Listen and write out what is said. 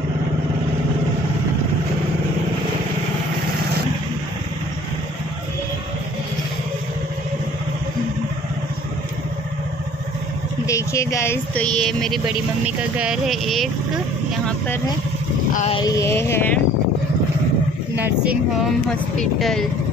देखिए गाइस, तो ये मेरी बड़ी मम्मी का घर है, एक यहाँ पर है, और ये है nursing home hospital.